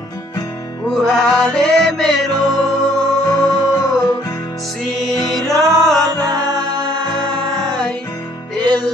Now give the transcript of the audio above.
उहाँले मेरो शिरलाई।